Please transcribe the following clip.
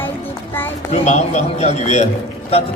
그 마음과 함께하기 위해 따뜻.